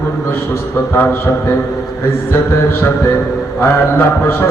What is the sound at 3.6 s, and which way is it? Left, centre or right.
Mantra, left.